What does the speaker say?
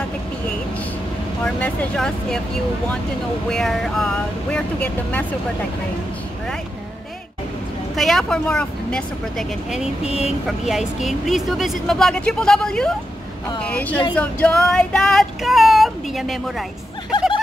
PH or message us if you want to know where to get the Mesoprotech range. Alright? Thanks. Kaya for more of Mesoprotech and anything from EI Skin, please do visit my blog at www.occasionsofjoy.com. Di niya memorize.